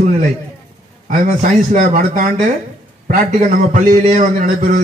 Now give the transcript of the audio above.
சூழ்நிலை. அதே மாதிரி சயின்ஸ் லேப் அடுத்த ஆண்டு பிராக்டிக்கல் நம்ம பள்ளியிலேயே வந்து நடைபெறுவது.